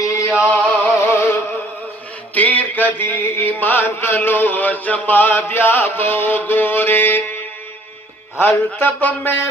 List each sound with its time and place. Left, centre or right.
0.0 s a sound: left
0.8 s music: left
2.3 s chant: left
8.4 s chant: left